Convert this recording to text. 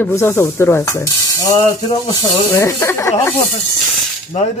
무서워서 못 들어왔어요. 아, 지난번 한번 나이.